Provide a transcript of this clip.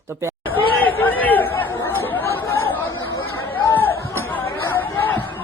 તો.